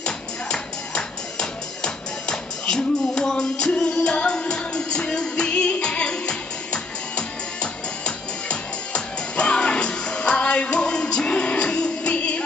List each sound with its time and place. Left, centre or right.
0.0 s music: centre